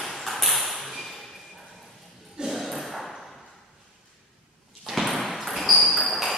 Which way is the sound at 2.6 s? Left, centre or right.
Centre.